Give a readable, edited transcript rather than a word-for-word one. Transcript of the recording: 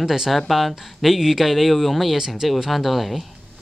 第11班，你預計你要用乜嘢成績會翻到嚟？